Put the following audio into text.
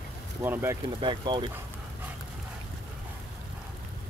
Run them back in the back 40.